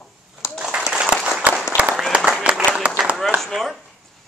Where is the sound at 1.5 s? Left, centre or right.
Right.